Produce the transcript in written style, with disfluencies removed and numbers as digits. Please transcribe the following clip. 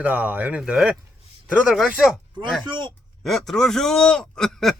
형님들 들어가십시오. 들어가십시오. 예, 들어가십시오.